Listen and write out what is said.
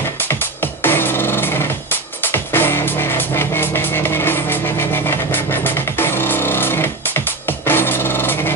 (no speech)